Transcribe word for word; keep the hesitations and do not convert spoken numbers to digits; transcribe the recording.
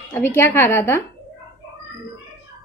अभी क्या खा रहा था?